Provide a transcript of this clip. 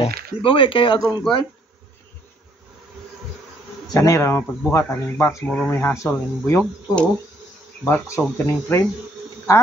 Di ba we kayo akong kuan? Kanira mapagbuhat aning box mo may hassle aning buyog. Oo. Box og kaning frame.